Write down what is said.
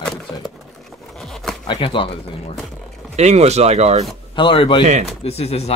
I should say. I can't talk like this anymore. English Zygarde. Hello, everybody. Pin. This is the